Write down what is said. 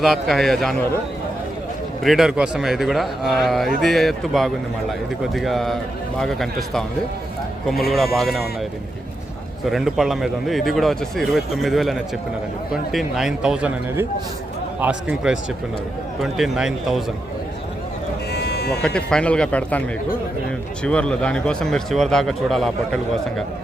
దాత్ కా high జాన్వర్, breeder కోసమే ఇది కూడా. ఇది ఎత్తు బాగుంది. మళ్ళీ ఇది కొద్దిగా బాగా కనిపిస్తూ ఉంది. కొమ్ములు కూడా బాగానే ఉన్నాయి దీనికి. సో రెండు పళ్ళ మీద ఉంది. ఇది కూడా వచ్చేసి 29,000 అనేది చెప్పినారండి. 29,000 అనేది ఆస్కింగ్ ప్రైస్ చెప్పినారు. 29,000. ఒకటి ఫైనల్గా పెడతాను మీకు చివర్లో. దానికోసం మీరు చివరి దాకా చూడాలి ఆ పొట్టెల కోసంగా.